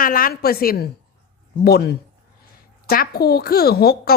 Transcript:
ล้านเปอร์เซ็นต์บน จับคู่คือ